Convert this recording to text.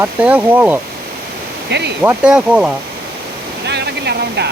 வாட்டே hollow. சரி. வாட்டே ஹோலா. அதான் கிடக்குல்ல ரவுண்டா.